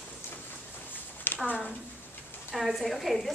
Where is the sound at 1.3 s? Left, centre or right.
Left.